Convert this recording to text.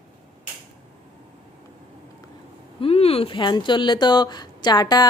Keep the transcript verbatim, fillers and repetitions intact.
হুম, fan চললে তো চাটা।